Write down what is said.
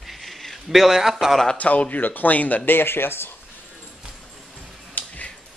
Billy, I thought I told you to clean the dishes.